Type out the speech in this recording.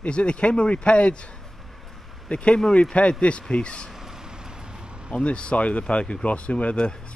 Is that they came and repaired this piece on this side of the Pelican Crossing where the